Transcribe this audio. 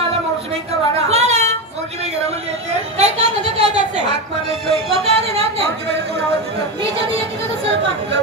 आला मावशीबाईचा वाडा. वाडा. मावशीबाई घरामध्ये येते. काही काम धंदा करत असेल. हाक मारल्याशिवाय. वकाला देणार नाही. मावशीबाईला कोण आवाज देतं? मी जर येते तर दुसरं.